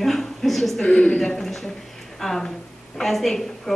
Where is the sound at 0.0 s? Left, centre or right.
Centre.